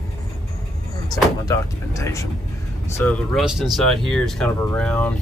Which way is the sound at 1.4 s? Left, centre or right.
Centre.